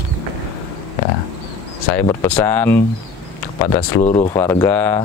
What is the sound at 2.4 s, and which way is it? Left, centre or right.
Speech, centre.